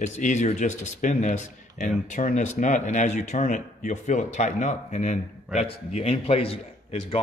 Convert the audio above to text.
It's easier just to spin this and turn this nut, and as you turn it, you'll feel it tighten up, and then that's the endplay is gone.